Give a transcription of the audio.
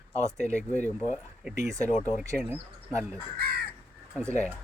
അവസ്ഥയിലേക്ക് വരുമ്പോൾ ഡീസൽ ഓട്ടോറിക്ഷയാണ് നല്ലത്. മനസ്സിലായോ?